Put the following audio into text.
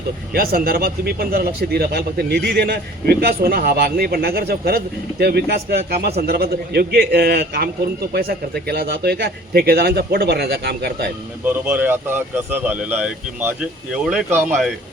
या संदर्भात तुम्ही पण जरा लक्ष दिलं पाहिजे. फक्त निधी देणं, विकास होणं हा भाग नाही, पण नगरसेवक खरंच त्या विकास कामासंदर्भात योग्य काम करून तो पैसा खर्च केला जातोय का ठेकेदारांचा पोट भरण्याचं काम करताय? नाही, बरोबर आहे. आता कसं झालेलं आहे की माझे एवढे काम आहे.